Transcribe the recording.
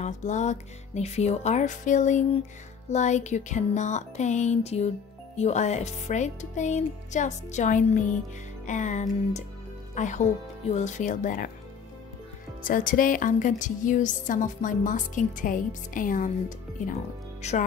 Artblock. And if you are feeling like you cannot paint, you are afraid to paint, just join me and I hope you will feel better. So today I'm going to use some of my masking tapes and, you know, try.